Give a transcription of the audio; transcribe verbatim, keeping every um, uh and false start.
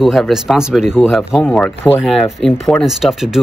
Who have responsibility, who have homework, who have important stuff to do.